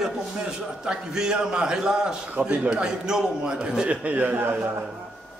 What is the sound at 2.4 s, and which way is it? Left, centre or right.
A man's voice, right.